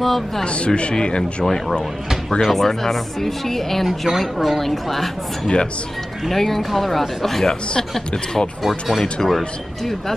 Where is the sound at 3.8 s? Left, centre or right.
Centre.